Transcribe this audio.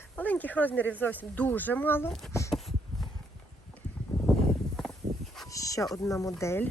Маленьких розмірів зовсім дуже мало. Ще одна модель.